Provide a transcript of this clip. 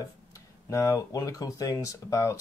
Now, one of the cool things about